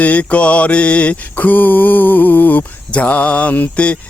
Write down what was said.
করে খুব জানতে।